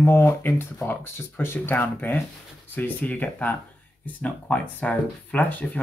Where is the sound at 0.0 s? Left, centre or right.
Left.